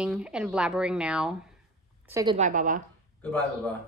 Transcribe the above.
And blabbering now. Say goodbye, Baba. Goodbye, Baba.